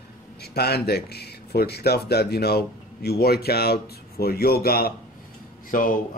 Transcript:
Spandex for stuff that, you know, you work out, for yoga. So.